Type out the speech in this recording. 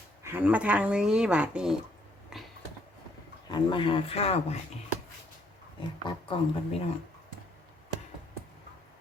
หันมาทางนี้บาดนี้ หันมาหาข้าวบาดนี้ เดี๋ยวปรับกล้องกันพี่น้อง